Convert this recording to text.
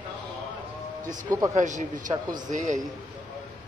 Desculpa, Cagibre, te acusei aí.